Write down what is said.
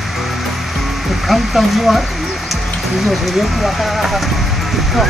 簡単にはよくわからなかった。